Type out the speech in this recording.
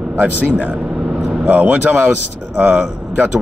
I've seen that. One time I was got to